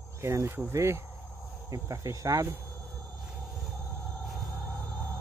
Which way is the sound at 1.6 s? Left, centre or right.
Right.